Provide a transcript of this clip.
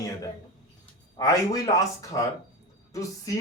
দেয়। I will ask her to see.